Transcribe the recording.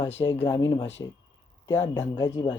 भाषा आहे, ग्रामीण भाषा आहे, त्या ढंगाची भाषा.